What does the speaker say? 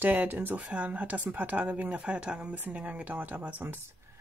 Insofern hat das ein paar Tage wegen der Feiertage ein bisschen länger gedauert, aber sonst.